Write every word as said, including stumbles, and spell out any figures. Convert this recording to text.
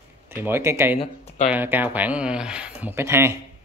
Thì mỗi cái cây nó cao khoảng một mét hai.